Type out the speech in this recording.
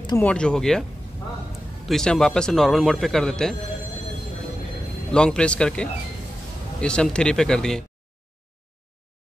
Mode जो हो गया तो इसे हम वापस से नॉर्मल मोड पे कर देते हैं, लॉन्ग प्रेस करके इसे हम 3 पे कर दिए।